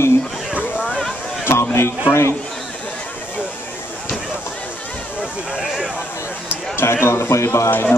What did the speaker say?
Dominique Frank. Tackle on the play by